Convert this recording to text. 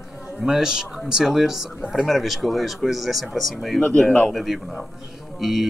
Mas comecei a ler, a primeira vez que eu leio as coisas é sempre assim meio na diagonal. Na diagonal. E